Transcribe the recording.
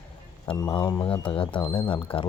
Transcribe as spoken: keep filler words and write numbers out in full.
ನನ್ನ ಮಾವನ ಮಗ ತಗೋತಾವನೆ, ನಾನು ಕಾರ್.